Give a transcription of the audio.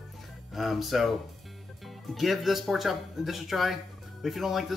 So give this pork chop dish a try. But if you don't like this